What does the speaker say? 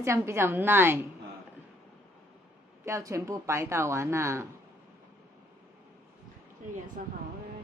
这样比较耐，不要全部白到完呐。这颜色好。